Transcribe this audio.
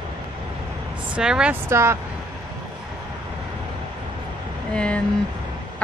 Stay rest stop in.